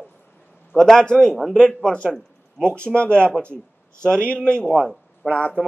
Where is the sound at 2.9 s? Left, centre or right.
Left.